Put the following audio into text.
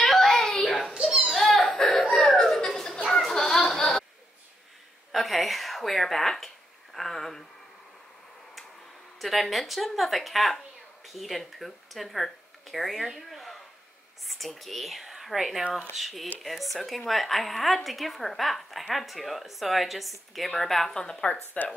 Okay, we are back. Did I mention that the cat peed and pooped in her carrier? Stinky. Right now she is soaking wet. I had to give her a bath. I had to. So I just gave her a bath on the parts that